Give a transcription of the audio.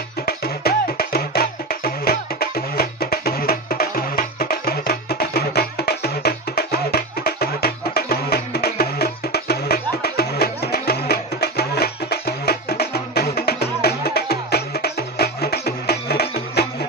(no speech)